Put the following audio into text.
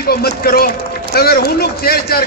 को मत करो। अगर उनुक चेर चार।